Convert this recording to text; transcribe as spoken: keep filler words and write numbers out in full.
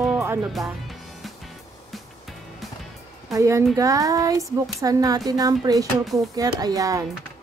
Ano ba? Ayan guys, buksan natin ang pressure cooker. Ayan.